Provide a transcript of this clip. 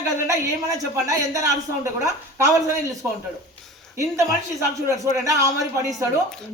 కదండి, ఏమైనా చెప్పండి, ఎంత అరుస్తూ ఉంటే కూడా కావాల్సిన నిలుచుకో ఉంటాడు. ఇంత మనిషి సాక్షి చూడండి, ఆ మరి పడిస్తాడు.